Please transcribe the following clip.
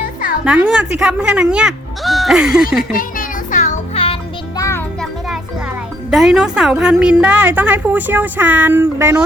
นางเงือกสิครับไม่ใช่นางเงือก ไดโนเสาร์พันธุ์บินได้จำไม่ได้ชื่ออะไร ไดโนเสาร์พันธุ์บินได้ต้องให้ผู้เชี่ยวชาญไดโน